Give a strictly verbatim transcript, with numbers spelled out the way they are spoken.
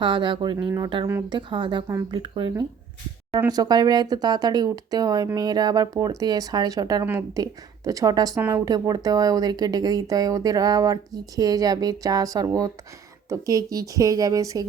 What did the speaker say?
খাওয়া দাওয়া করে নিই, নটার মধ্যে খাওয়া দাওয়া কমপ্লিট করে নিই। কারণ সকালবেলায় তো তাড়াতাড়ি উঠতে হয়, মেয়েরা আবার পড়তে যায় সাড়ে ছটার মধ্যে, তো ছটার সময় উঠে পড়তে হয়, ওদেরকে ডেকে দিতে হয়। ওদের আবার কী খেয়ে যাবে, চা শরবত, তো কে কী খেয়ে যাবে সে।